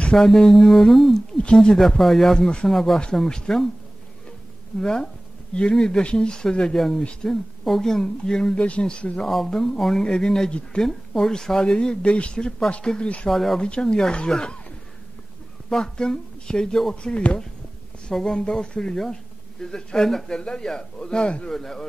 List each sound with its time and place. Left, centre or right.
0.2 s speech: centre
1.4 s speech: centre
1.8 s speech: centre
2.3 s speech: centre
2.7 s speech: centre
3.2 s speech: centre
4.7 s speech: centre
8.5 s speech: left
9.2 s speech: centre
13.3 s speech: centre
13.6 s speech: centre
15.7 s speech: centre
21.5 s speech: centre